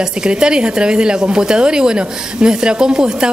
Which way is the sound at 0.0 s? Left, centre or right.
Centre.